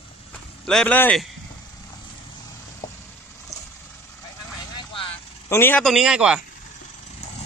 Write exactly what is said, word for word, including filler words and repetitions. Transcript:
เลยไปเลย ไปทางไหนง่ายกว่า ตรงนี้ครับตรงนี้ง่ายกว่า